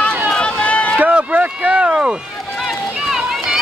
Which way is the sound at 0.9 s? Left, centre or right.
Right.